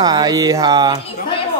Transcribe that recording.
Hija.